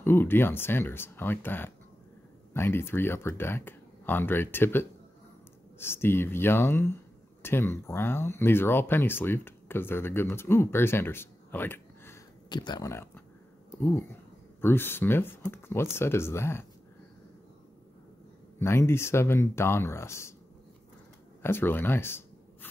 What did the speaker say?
Ooh, Deion Sanders. I like that. 93 Upper Deck. Andre Tippett. Steve Young. Tim Brown. And these are all penny sleeved because they're the good ones. Ooh, Barry Sanders. I like it. Keep that one out. Ooh, Bruce Smith. What set is that? 97 Donruss. That's really nice.